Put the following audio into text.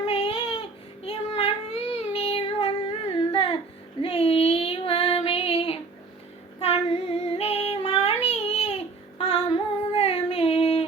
இம்மண்ணில் வந்த தெய்வமே, கண்ணே மணியே அமுதமே.